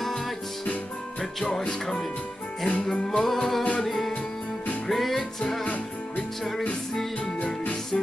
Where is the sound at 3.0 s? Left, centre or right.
Centre.